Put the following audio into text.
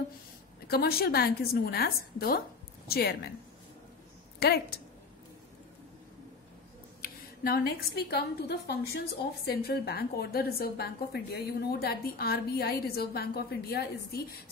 Commercial bank is known as the chairman. Correct. Now next we come to the functions of central bank or the Reserve Bank of India. You know that the RBI, Reserve Bank of India, is the